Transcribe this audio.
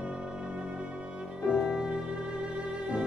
(no speech)